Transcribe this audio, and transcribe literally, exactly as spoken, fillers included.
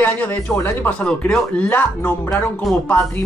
Año, de hecho, el año pasado creo, la nombraron como patrimonio.